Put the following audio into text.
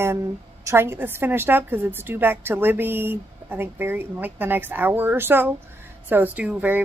And try and get this finished up because it's due back to Libbee, I think, in like the next hour or so. So it's due very,